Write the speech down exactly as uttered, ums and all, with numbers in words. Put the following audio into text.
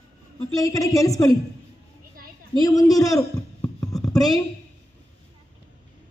ಮಕ್ಕಳೇ, ಈ ಕಡೆ ಕೇಳಿಸ್ಕೊಳ್ಳಿ. ನೀವು ಮುಂದಿರೋರು ಪ್ರೇಮ್.